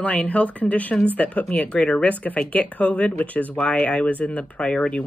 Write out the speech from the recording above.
Underlying health conditions that put me at greater risk if I get COVID, which is why I was in the priority.